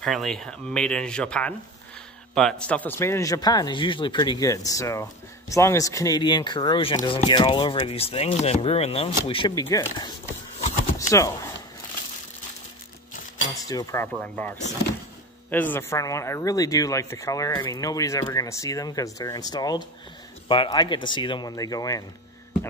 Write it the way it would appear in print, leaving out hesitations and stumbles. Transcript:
Apparently made in Japan, but stuff that's made in Japan is usually pretty good. So as long as Canadian corrosion doesn't get all over these things and ruin them, we should be good. So let's do a proper unboxing. This is the front one. I really do like the color. I mean, nobody's ever going to see them because they're installed, but I get to see them when they go in. And